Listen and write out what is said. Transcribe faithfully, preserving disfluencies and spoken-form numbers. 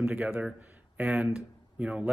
Together and, you know, let